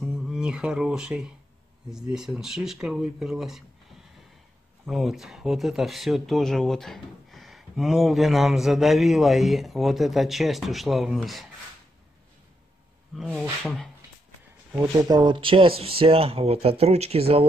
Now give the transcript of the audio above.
Нехороший. Здесь он шишка выперлась. Вот это все тоже вот молдингом задавило, и вот эта часть ушла вниз. Ну, в общем, вот эта вот часть вся, вот от ручки заломана.